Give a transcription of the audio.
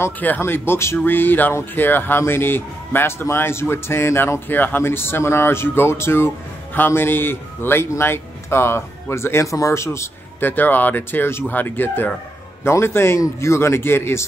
I don't care how many books you read. I don't care how many masterminds you attend. I don't care how many seminars you go to, how many late night, infomercials that there are that tells you how to get there. The only thing you're going to get is